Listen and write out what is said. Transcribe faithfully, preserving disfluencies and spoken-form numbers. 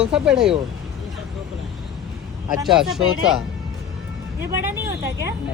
कौन सा पेड़ है वो? अच्छा, शोचा. ये बड़ा नहीं होता क्या?